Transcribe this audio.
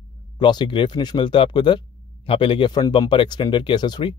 Glossy grey finish मिलता है आपको इधर। यहाँ पे लगी है front bumper extender की एसेसरी।